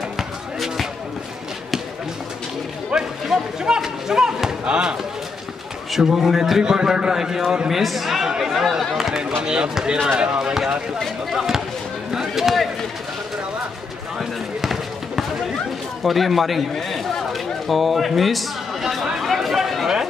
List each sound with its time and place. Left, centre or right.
2.9 s a sound: centre
4.6 s speech: right
5.9 s a man's voice: centre
9.4 s speech: right
10.5 s a man's voice: centre
14.6 s basketball bounce: centre
16.0 s a man's voice: centre
16.7 s a sound: centre